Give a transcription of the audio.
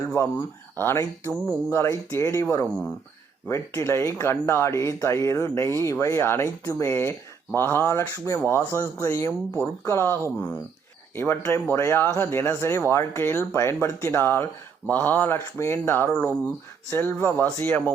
செல்வம் அனைத்தும் உங்களை தேடி வரும். வெற்றிலை, கண்ணாடி, தயிர், நெய் இவை அனைத்துமே மகாலட்சுமி வாசம் செய்யும் பொருட்களாகும். இவற்றை முறையாக தினசரி வாழ்க்கையில் பயன்படுத்தினால் மகாலட்சுமியின் அருளும் செல்வ வசியமும்.